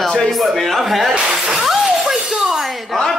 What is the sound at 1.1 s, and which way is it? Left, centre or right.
Speech, right.